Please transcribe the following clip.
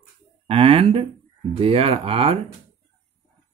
And there are